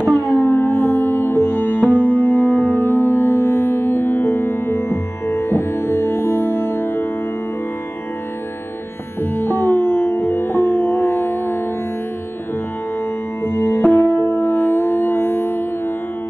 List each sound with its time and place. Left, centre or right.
0.1 s music: centre
0.5 s music: left
9.2 s music: left
13.4 s music: left